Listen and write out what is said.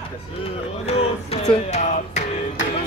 Bitte.